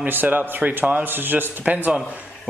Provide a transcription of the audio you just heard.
You set up 3 times. It just depends on